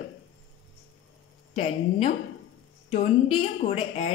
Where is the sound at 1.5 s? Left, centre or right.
Left.